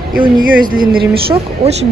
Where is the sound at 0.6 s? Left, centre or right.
Right.